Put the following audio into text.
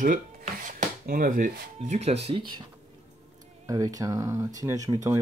Jeu, on avait du classique avec un Teenage Mutant.